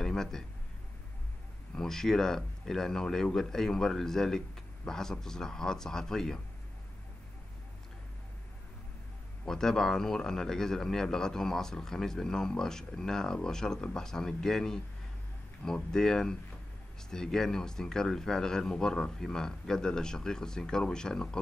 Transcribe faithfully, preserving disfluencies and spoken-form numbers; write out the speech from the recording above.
جريمته، مشيرة إلى أنه لا يوجد أي مبرر لذلك بحسب تصريحات صحفية. وتابع نور أن الأجهزة الأمنية أبلغتهم عصر الخميس بأنهم باش... أنها باشرت البحث عن الجاني، مبديا استهجانه واستنكار الفعل غير مبرر، فيما جدد الشقيق استنكاره بشأن.